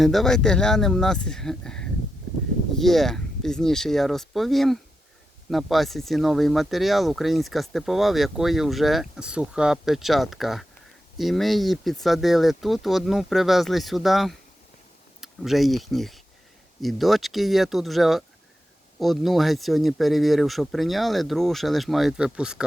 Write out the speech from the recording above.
Давайте глянемо, у нас є, пізніше я розповім, на пасіці новий матеріал, українська степова, в якої вже суха печатка. І ми її підсадили тут, одну привезли сюди. Вже їхніх і дочки є тут вже одну геть сьогодні перевірив, що прийняли, другу ще лише мають випускати.